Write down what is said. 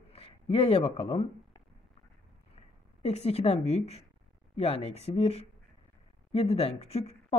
Y'ye bakalım. Eksi 2'den büyük, yani eksi 1. 7'den küçük.